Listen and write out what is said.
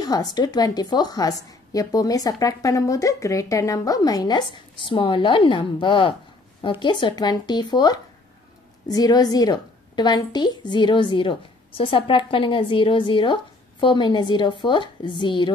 Hours to 24 hours. எப்போவுமே subtract பண்ணும்போது greater number minus smaller number. Okay, so 24 0 0 20 0 0. So subtract பண்ணுங்க. 0 0 4 minus 0 4 0.